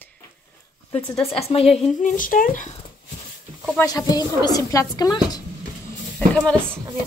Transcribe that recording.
Willst du das erstmal hier hinten hinstellen? Guck mal, ich habe hier hinten ein bisschen Platz gemacht. Dann können wir das...